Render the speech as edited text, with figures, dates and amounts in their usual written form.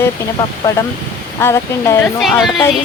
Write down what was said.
പിന്നെ പപ്പടം അതൊക്കെ ഉണ്ടായിരുന്നു. അവിടുത്തെ അരി.